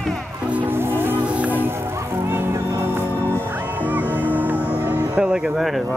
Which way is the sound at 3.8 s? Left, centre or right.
Right.